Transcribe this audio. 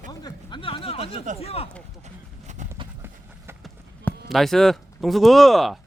Nice. 동수구.